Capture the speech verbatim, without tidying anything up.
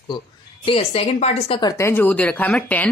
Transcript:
को, ठीक है। सेकंड पार्ट इसका करते हैं जो दे रखा है हमें टेन।